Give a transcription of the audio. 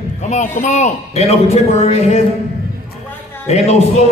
Come on, come on. Ain't no contemporary in heaven. Ain't no slow.